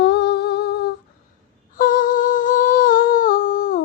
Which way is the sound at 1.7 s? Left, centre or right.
Left.